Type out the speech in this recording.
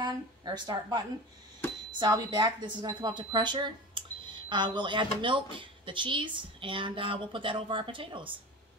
On or start button. So I'll be back. This is going to come up to pressure. We'll add the milk, the cheese, and we'll put that over our potatoes.